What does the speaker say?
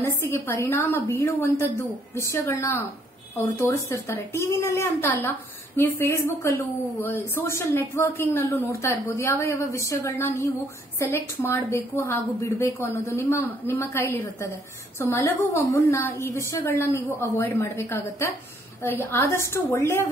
ಮನಸ್ಸಿಗೆ ಪರಿಣಾಮ ಬೀಳುವಂತದ್ದು ವಿಷಯಗಳನ್ನ ಅವರು ತೋರಿಸ್ತಿರ್ತಾರೆ. ಟಿವಿನಲ್ಲೇ ಅಂತ ಅಲ್ಲ, ನೀವು ಫೇಸ್ಬುಕ್ ಅಲ್ಲೂ ಸೋಷಿಯಲ್ ನೆಟ್ವರ್ಕಿಂಗ್ ನಲ್ಲೂ ನೋಡ್ತಾ ಇರ್ಬೋದು. ಯಾವ ಯಾವ ವಿಷಯಗಳನ್ನ ನೀವು ಸೆಲೆಕ್ಟ್ ಮಾಡಬೇಕು ಹಾಗೂ ಬಿಡಬೇಕು ಅನ್ನೋದು ನಿಮ್ಮ ಕೈಲಿರುತ್ತದೆ. ಸೊ ಮಲಗುವ ಮುನ್ನ ಈ ವಿಷಯಗಳನ್ನ ನೀವು ಅವಾಯ್ಡ್ ಮಾಡಬೇಕಾಗತ್ತೆ. ಆದಷ್ಟು ಒಳ್ಳೆಯ.